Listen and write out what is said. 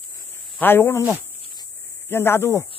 아, 요거는 뭐 그냥 놔두고.